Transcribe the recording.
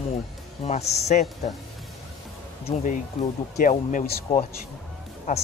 Uma seta de um veículo do que é o meu Escort. A